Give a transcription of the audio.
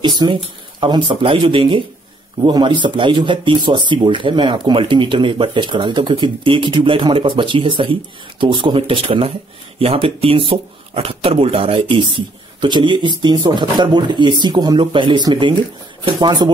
इसमें अब हम सप्लाई जो देंगे वो हमारी सप्लाई जो है 380 वोल्ट है। मैं आपको मल्टीमीटर में एक बार टेस्ट करा देता हूँ, क्योंकि एक ही ट्यूबलाइट हमारे पास बची है सही, तो उसको हमें टेस्ट करना है। यहाँ पे 378 वोल्ट आ रहा है एसी। तो चलिए इस 378 वोल्ट एसी को हम लोग पहले इसमें देंगे, फिर 500 वोल्ट।